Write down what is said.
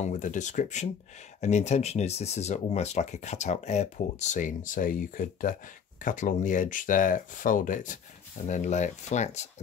With a description, and the intention is this is almost like a cutout airport scene, so you could cut along the edge there, fold it, and then lay it flat.